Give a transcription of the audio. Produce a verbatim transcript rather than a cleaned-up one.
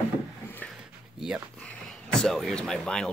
Yep. So here's my vinyl.